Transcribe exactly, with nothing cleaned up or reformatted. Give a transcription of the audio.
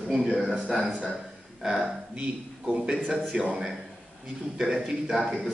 Fungere da stanza eh, di compensazione di tutte le attività che